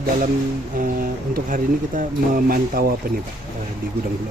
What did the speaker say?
Untuk hari ini kita memantau apa nih Pak di gudang Bulog?